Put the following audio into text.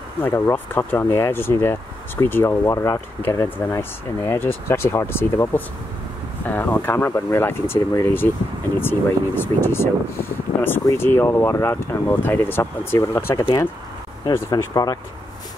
Like a rough cut around the edge, just need to squeegee all the water out and get it into the nice in the edges. It's actually hard to see the bubbles on camera, but in real life you can see them really easy and you can see where you need to squeegee. So I'm going to squeegee all the water out and we'll tidy this up and see what it looks like at the end. There's the finished product.